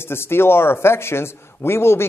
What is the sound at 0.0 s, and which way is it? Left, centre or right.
Speech, left.